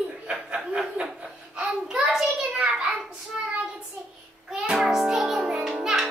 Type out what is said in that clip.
And go take a nap, and so I can say Grandma's taking a nap.